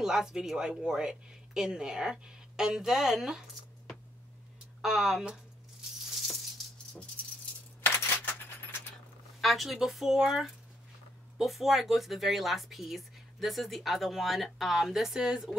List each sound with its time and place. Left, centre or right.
0.0 s speech: centre
4.8 s speech: centre
7.8 s keys jangling: left
9.4 s speech: centre